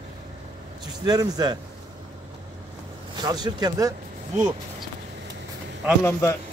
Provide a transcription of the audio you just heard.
Çiftçilerimize çalışırken de bu anlamda.